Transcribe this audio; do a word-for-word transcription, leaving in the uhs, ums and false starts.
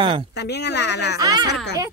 También a la, a la, a la cerca.